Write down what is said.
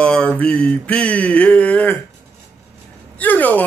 RVP here. You know